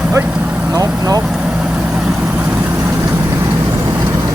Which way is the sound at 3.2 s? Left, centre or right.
Right.